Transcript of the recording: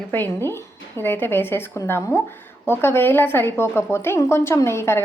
అయిపోయింది. ఇదైతే వేసేసుకుందాము. ఒకవేళ సరిపోకపోతే ఇంకొంచెం నెయ్యి.